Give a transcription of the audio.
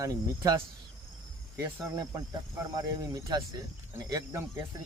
આની મીઠાશ કેસરને પણ ટક્કર મારે એવી મીઠાશ છે અને એકદમ કેસરી.